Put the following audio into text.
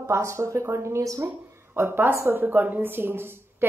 Past perfect continuous में, और past perfect continuous change.